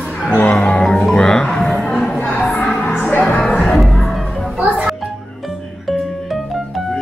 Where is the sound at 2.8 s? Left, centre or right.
Left.